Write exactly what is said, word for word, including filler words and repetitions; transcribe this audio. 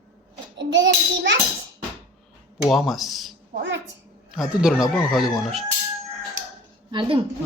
এটা কি মাছ? পোয়া মাছ। ও মাছ। হ্যাঁ, তুই ধরে নাও, আমি খাওয়া দেবো না। আর দিম।